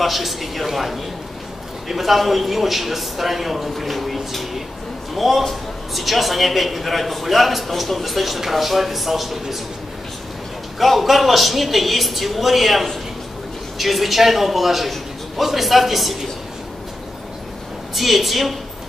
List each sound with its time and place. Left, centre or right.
0.0 s a man's voice: centre
10.8 s a man's voice: centre
17.9 s a man's voice: centre